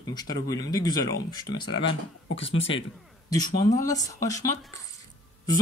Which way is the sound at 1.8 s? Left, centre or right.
Left.